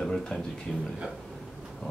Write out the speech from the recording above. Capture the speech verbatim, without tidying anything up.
Several times he came, right? Yeah.